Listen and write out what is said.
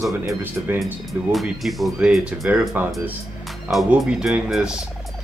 Of an Everest event, there will be people there to verify this. I will be doing this.